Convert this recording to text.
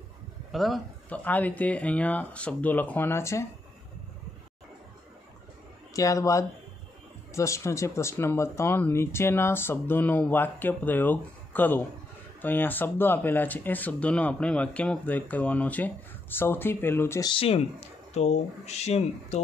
બરાબર? તો આ રીતે અહીંયા શબ્દો લખવાના છે. ત્યારબાદ પ્રશ્ન છે પ્રશ્ન નંબર 3, નીચેના શબ્દોનો વાક્ય પ્રયોગ કરો. તો અહીંયા શબ્દો આપેલા છે, એ શબ્દોનો આપણે વાક્યમાં પ્રયોગ કરવાનો છે. સૌથી પહેલું છે સીમ. તો સીમ તો